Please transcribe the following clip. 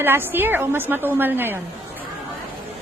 Last year o mas matumal ngayon?